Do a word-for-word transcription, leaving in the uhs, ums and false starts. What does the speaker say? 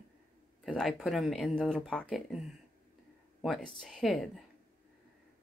'Cause I put them in the little pocket and what is hid.